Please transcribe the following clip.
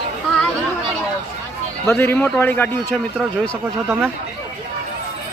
બધી રિમોટવાળી ગાડીઓ છે મિત્રો, જોઈ શકો છો તમે.